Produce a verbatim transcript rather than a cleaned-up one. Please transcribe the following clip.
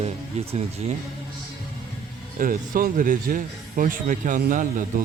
Yetineceğim. Evet, son derece hoş mekanlarla dolu.